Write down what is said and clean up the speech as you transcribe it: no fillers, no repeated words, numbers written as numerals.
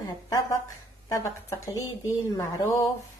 هذا الطبق طبق تقليدي المعروف.